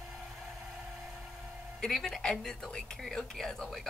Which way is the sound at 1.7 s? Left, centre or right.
Centre.